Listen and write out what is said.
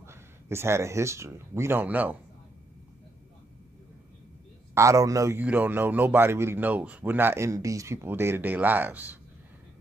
has had a history. We don't know. I don't know. You don't know. Nobody really knows. We're not in these people's day-to-day lives.